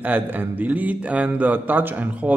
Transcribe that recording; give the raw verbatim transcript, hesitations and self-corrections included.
Add and delete, and uh, touch and hold.